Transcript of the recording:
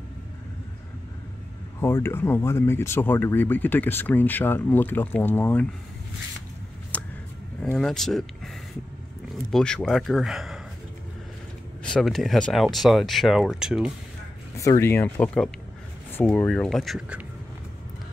Hard, I don't know why they make it so hard to read, but you could take a screenshot and look it up online. And that's it. Bushwacker 17 has outside shower too. 30 amp hookup for your electric.